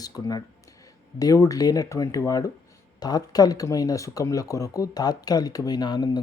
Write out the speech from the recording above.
చేసుకున్నాడు. దేవుడు లేనటువంటి వాడు తాత్కాలికమైన సుఖముల కొరకు, తాత్కాలికమైన ఆనందం.